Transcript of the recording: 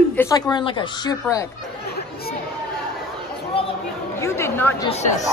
It's like we're in like a shipwreck. You did not just say.